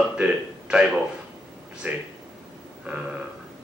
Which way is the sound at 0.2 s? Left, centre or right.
Centre.